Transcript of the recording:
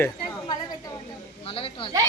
మళ్ళీ పెట్టమంటారు.